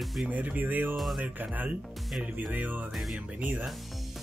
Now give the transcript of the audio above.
El primer video del canal, el video de bienvenida.